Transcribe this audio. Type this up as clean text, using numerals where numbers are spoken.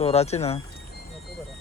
चोराची ना.